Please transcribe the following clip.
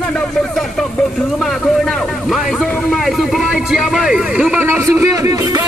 Đồng một sản phẩm một thứ mà thôi nào. Mại dô có ai chị em ơi, từ bạn học sinh viên.